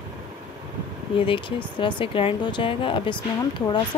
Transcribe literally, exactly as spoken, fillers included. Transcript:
ये देखिए इस तरह से ग्राइंड हो जाएगा। अब इसमें हम थोड़ा सा।